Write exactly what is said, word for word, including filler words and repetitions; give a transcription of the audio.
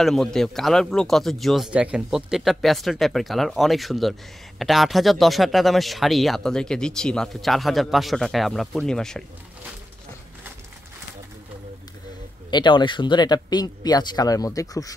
মধ্যে কালারগুলো কত জোস দেখেন, প্রত্যেকটা প্যাস্টেল টাইপের কালার, অনেক সুন্দর। এটা আট হাজার দশ হাজার টাকা দামের শাড়ি আপনাদেরকে দিচ্ছি মাত্র চার হাজার পাঁচশো টাকায় আমরা পূর্ণিমার শাড়ি। এটা অনেক সুন্দর, এটা পিঙ্ক পেঁয়াজ কালারের মধ্যে খুব।